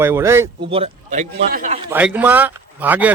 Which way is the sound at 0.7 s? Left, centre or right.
Right.